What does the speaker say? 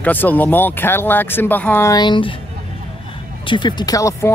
Got some Le Mans Cadillacs in behind. 250 California.